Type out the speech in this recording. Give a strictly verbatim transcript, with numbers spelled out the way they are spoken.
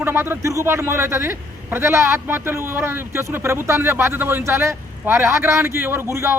మాత్రం తిరుగుబాటు మొదలవుతుంది. ప్రజల ఆత్మహత్యలు ఎవరు చేసుకునే ప్రభుత్వానికి బాధ్యత వహించాలి. వారి ఆగ్రహానికి ఎవరు గురిగా.